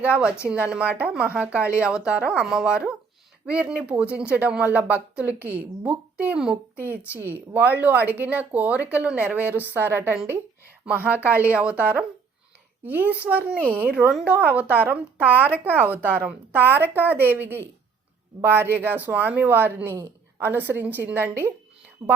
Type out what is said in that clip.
వచ్చిందనమాట మహాకాళి అవతారం అమ్మవారు. వీరిని పూజించడం వల్ల భక్తులకి భుక్తి ముక్తి ఇచ్చి వాళ్ళు అడిగిన కోరికలు నెరవేరుస్తారటండి మహాకాళి అవతారం. ఈశ్వరుని రెండో అవతారం తారక అవతారం. తారకాదేవికి భార్యగా స్వామివారిని అనుసరించిందండి.